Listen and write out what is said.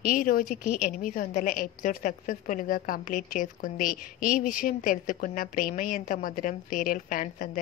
ఈ రోజుకి 800 ఎపిసోడ్ సక్సెస్ఫుల్గా కంప్లీట్ చేసుకుంది. ఈ విషయం తెలుసుకున్న ప్రేమ ఎంత మధురం సీరియల్ ఫ్యాన్స్ అందరూ.